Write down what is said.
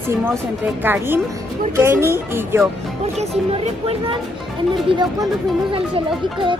Hicimos entre Karim, Kenny y yo. Porque si no recuerdan, en el video cuando fuimos al zoológico de